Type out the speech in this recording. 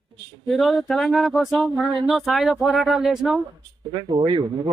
ఈరోజు తెలంగాణ కోసం మనం ఎన్నో సాయుధ పోరాటాలు చేసినాం.